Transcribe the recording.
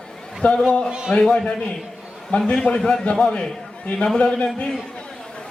सर्व रहिवाशांनी मंदिर परिसरात जमावे ही नम्र विनंती.